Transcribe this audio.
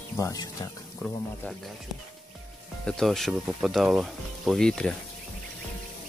Бачу, так. Кругом матки бачу. Для того, щоб попадало повітря.